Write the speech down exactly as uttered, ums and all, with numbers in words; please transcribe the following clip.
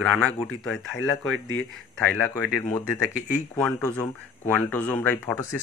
গ্রানা গঠিত হয় থাইলাকয়েড দিয়ে, থাইলাকয়েডের মধ্যে থাকে এই কোয়ান্টোজোম, কোয়ান্টোজোমরাই ফটোসিস্টেম।